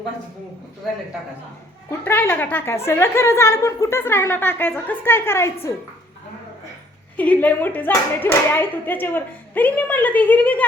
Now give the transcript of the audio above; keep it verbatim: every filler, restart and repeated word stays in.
राहिले टाकायचं. कुठं राहिला का टाकाय? सगळं खरं झालं, पण कुठंच राहिला टाकायचं? कसं काय करायचं? ही लय मोठी झाकणे ठेवली आहे तू त्याच्यावर. तरी मी म्हणलं ती हिरवी.